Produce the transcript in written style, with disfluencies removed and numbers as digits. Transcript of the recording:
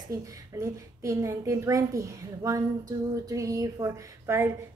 16, 17, 18, 19, 20. 1, 2, 3, 4, 5,